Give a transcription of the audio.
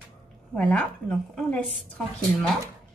Voilà, donc on laisse tranquillement.